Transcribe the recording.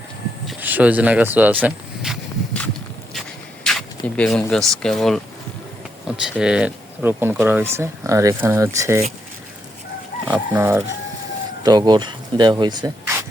সজনা গাছও আছে। এই বেগুন গাছ কেবল হচ্ছে রোপণ করা হয়েছে। আর এখানে হচ্ছে আপনার টগর দেওয়া হয়েছে।